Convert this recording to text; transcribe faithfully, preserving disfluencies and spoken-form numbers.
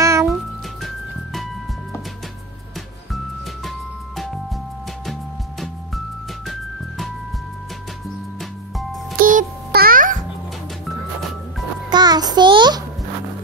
Kita kasih.